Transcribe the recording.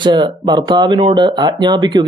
ഭർത്താവിനോട് ആജ്ഞാപിക്കുക.